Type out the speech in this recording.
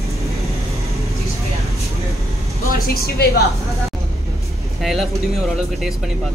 65 நான் எல்லா ஃபுட்டுமே ஓரளவுக்கு டேஸ்ட் பண்ணி பார்த்தேன்.